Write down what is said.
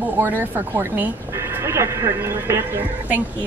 Order for Courtney. We got you, Courtney. We'll be up there. Thank you.